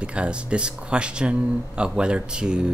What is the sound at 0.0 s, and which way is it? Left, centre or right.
Speech, centre.